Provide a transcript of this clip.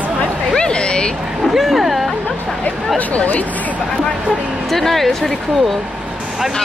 Really? Yeah. I love that. It Choice. But I like the... Don't know, it was really cool.